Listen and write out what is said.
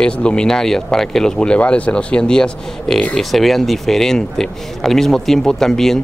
Es luminarias para que los bulevares en los 100 días se vean diferente. Al mismo tiempo también.